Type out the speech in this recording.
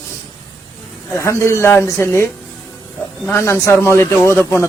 அல்ஹம்துலில்லாஹ் என்று சொல்லி நான் அன்சார் மௌலிட்ட ஓத போன.